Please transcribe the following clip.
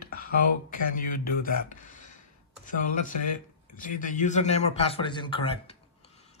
How can you do that? So let's say, see, the username or password is incorrect.